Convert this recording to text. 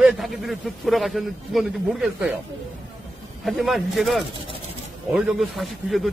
왜 자기들이 돌아가셨는지 죽었는지 모르겠어요. 하지만 이제는 어느 정도 49제도.